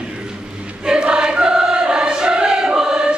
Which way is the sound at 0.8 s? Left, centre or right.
Centre.